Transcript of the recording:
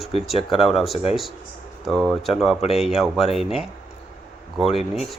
Speed check કરાવડાવશે guys. તો ચલો, આપણે અહીંયા ઊભા રહીને ઘોડીની.